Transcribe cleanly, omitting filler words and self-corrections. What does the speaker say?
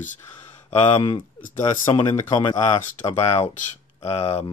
Someone in the comment asked about